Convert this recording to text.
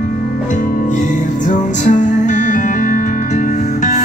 เหยียบดวงใจ